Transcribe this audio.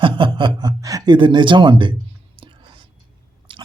ఇది నిజం అండి.